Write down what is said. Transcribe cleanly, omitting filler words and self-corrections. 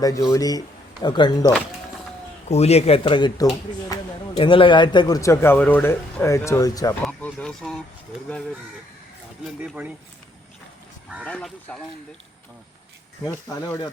ജോലി ഒക്കെ ഉണ്ടോ, കൂലിയൊക്കെ എത്ര കിട്ടും എന്നുള്ള കാര്യത്തെക്കുറിച്ചൊക്കെ അവരോട് ചോദിച്ചു. അപ്പം 40 ദിവസം വെറുതെ. നാട്ടിലെന്തേ പണി? അവിടെ എല്ലാത്തും സ്ഥലമുണ്ട്. നിങ്ങളുടെ സ്ഥലം എവിടെയാ?